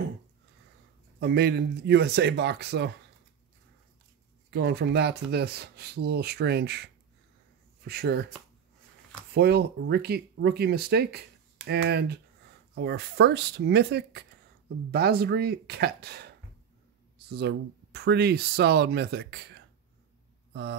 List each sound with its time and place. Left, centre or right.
1.2 s speech: right
4.5 s speech: right
9.3 s speech: right